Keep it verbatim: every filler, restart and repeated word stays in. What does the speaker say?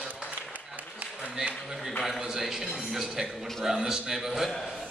They're also catalysts for neighborhood revitalization. You can just take a look around this neighborhood.